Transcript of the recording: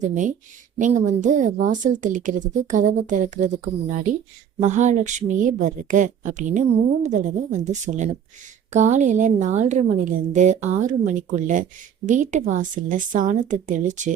எப்போதுமே நீங்கள் வந்து வாசல் தெளிக்கிறதுக்கு கதவை திறக்கிறதுக்கு முன்னாடி மகாலட்சுமியே வருக அப்படின்னு 3 தடவை வந்து சொல்லணும். காலையில் 4:30 மணிலேருந்து 6 மணிக்குள்ளே வீட்டு வாசலில் சாணத்தை தெளித்து.